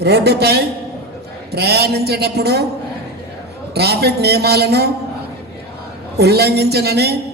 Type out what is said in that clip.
రోడ్డుపై ప్రయాణించేటప్పుడు ట్రాఫిక్ నియమాలను ఉల్లంఘించనని.